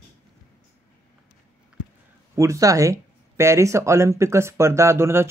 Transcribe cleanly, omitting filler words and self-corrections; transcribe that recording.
पुढचा आहे Paris Olympic स्पर्धा 2024.